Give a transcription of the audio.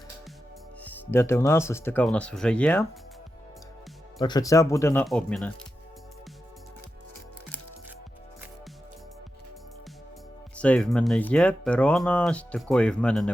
Де ти у нас? Ось така у нас вже є. Так що ця буде на обміни. Цей в мене є, перона, такої в мене не.